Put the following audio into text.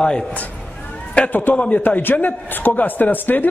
Ajet. Eto, to vam je taj džennet koga ste naslijedili.